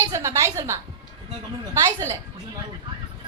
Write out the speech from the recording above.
சொல்லுமா, பாய் சொல்லுமா, பாய் சொல்லு.